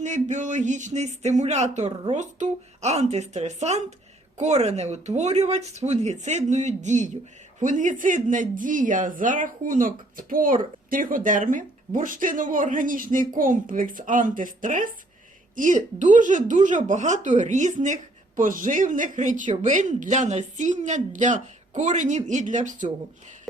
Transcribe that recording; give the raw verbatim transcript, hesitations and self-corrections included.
Біологічний стимулятор росту, антистресант, коренеутворювач з фунгіцидною дією. Фунгіцидна дія за рахунок спор триходерми, бурштиново-органічний комплекс антистрес і дуже-дуже багато різних поживних речовин для насіння, для коренів і для всього.